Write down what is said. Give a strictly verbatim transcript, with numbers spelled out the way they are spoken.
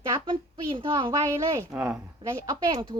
จับมันปีนท้องไวเลย อ่า แล้วเอาแป้งถู